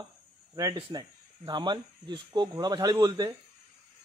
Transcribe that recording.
Red snake धामन, जिसको घोड़ा पछाड़ी बोलते हैं।